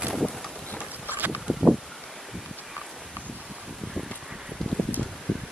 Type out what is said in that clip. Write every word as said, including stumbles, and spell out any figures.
(no speech)